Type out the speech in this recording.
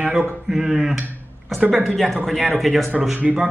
Azt többen tudjátok, hogy járok egy asztalos suliba.